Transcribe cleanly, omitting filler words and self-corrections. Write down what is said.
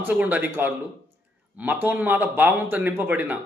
లంచగొండ అధికారులు, మతోన్మాద భావంతో నింపబడిన.